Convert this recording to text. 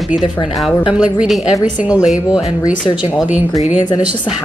Be there for an hour. I'm like reading every single label and researching all the ingredients, and it's just a